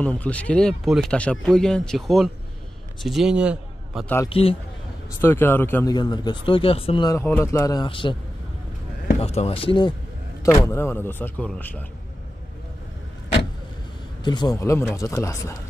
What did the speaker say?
Qilish kerak, полик tashlab qo'ygan, чехол, сиденье, потолки, стойка lar ukam deganlarga стойка qismlari holatlari yaxshi. Avtomashina bu tomondan ham mana, do'stlar, ko'rinishlar. Telefon qilib murojaat qilasizlar.